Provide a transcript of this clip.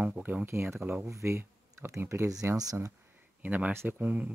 Qualquer um que entra logo vê. Ela tem presença, né? Ainda mais ser com